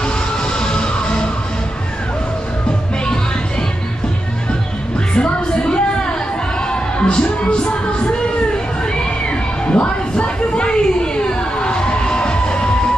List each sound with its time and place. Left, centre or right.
0.0 s music: left
5.1 s music: left
8.9 s a sound: left